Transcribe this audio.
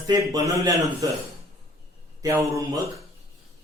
ते बनवल्यानंतर त्यावरून मग.